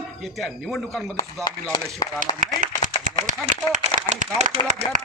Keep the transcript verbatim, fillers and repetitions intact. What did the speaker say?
येत्या निवडणुकांमध्ये सुद्धा आम्ही लावल्याशिवाय राहणार नाही, एवढं सांगतो. आणि गाव चलो अभियान.